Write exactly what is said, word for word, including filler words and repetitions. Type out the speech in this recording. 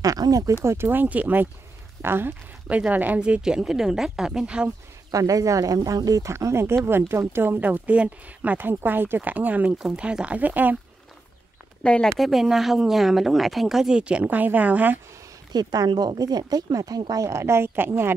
Ảo nha quý cô chú anh chị mình. Đó, bây giờ là em di chuyển cái đường đất ở bên hông. Còn bây giờ là em đang đi thẳng lên cái vườn chôm chôm đầu tiên mà Thanh quay cho cả nhà mình cùng theo dõi với em. Đây là cái bên hông nhà mà lúc nãy Thanh có di chuyển quay vào ha. Thì toàn bộ cái diện tích mà Thanh quay ở đây cả nhà.